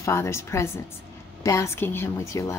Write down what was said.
Father's presence, basking Him with your love.